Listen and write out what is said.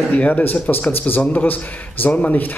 Die Erde ist etwas ganz Besonderes, soll man nicht